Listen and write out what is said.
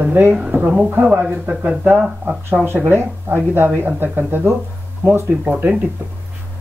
ಅಂದರೆ ಪ್ರಮುಖವಾಗಿರ್ತಕ್ಕಂಥ ಅಕ್ಷಾಂಶಗಳೇ ಆಗಿದ್ದಾವೆ ಅಂತಕ್ಕಂಥದ್ದು ಮೋಸ್ಟ್ ಇಂಪಾರ್ಟೆಂಟ್ ಇತ್ತು.